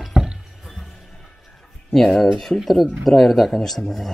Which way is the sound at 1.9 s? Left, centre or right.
Centre.